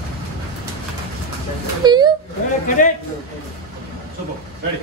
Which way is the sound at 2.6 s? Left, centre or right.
Left.